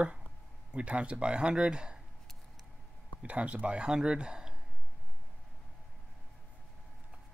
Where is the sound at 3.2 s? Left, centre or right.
Right.